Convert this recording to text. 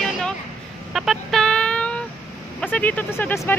Yun, no? Tapat ng... Basta dito to sa Dasmariñas.